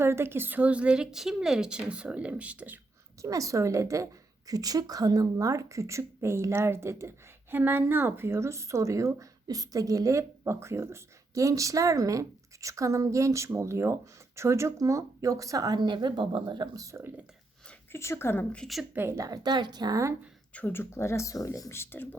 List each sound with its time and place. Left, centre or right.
0.0 s a woman's voice: right
3.2 s speech: right
15.8 s speech: right
16.7 s speech: right
17.9 s speech: left
18.9 s a woman's voice: right
20.5 s speech: left
20.9 s speech: left